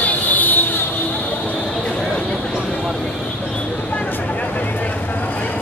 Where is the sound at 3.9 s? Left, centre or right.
Left.